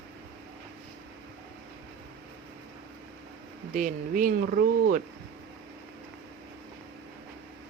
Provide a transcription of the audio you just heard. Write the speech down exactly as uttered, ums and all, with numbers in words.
เด่นวิ่งรูด